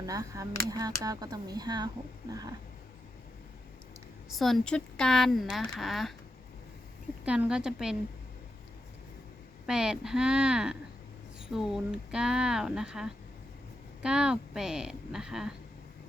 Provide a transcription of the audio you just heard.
นะคะ มี59ก็ต้องมี56นะคะ ส่วนชุดกันนะคะ ชุดกันก็จะเป็น 85 09นะคะ 98นะคะ